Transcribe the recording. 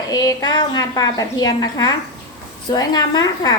A9 งานปลาตะเพียนนะคะ สวยงามมากค่ะ